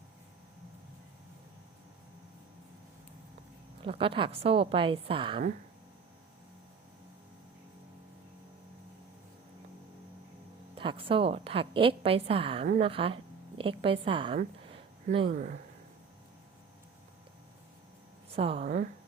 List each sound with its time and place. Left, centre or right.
3.8 s a woman's voice: right
10.8 s a woman's voice: right
14.7 s a sound: right
15.3 s speech: right
18.3 s speech: right